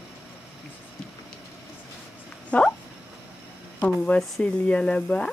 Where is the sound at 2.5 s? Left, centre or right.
Left.